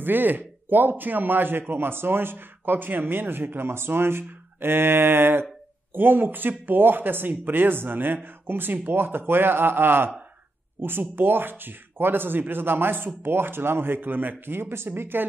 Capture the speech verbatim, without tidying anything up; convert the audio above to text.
Ver qual tinha mais reclamações, qual tinha menos reclamações, é, como se porta essa empresa, né? Como se importa, qual é a, a, o suporte, qual dessas empresas dá mais suporte lá no Reclame Aqui. Eu percebi que a